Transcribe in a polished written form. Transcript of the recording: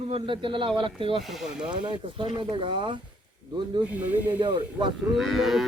म्हणलं त्याला लावा लागतं वासरू कोणाला? नाही नाही, कसं आहे माहिती आहे का, 2 दिवस नवीन येल्यावर वासरू.